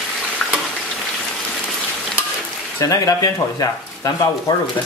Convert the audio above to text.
简单给它煸炒一下，咱把五花肉给它。